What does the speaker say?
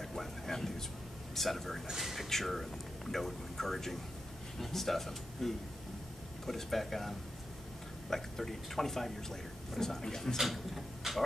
When, and he sent a very nice picture and note and encouraging stuff, and he put us back on like 30, 25 years later, put us on again. It's like, all